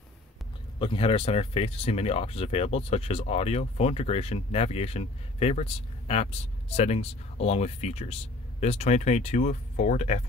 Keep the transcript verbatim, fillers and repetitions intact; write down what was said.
Looking at our center face, you see many options available, such as audio, phone integration, navigation, favorites, apps, settings, along with features. This twenty twenty-two Ford F.